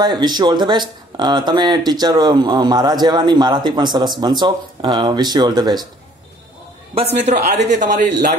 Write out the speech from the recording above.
Wish you all the best. તમે teacher મારા જેવાની, મારાથી પણ સરસ બનશો. Wish you all the best. બસ મિત્રો, આ રીતે તમારી લાગણી.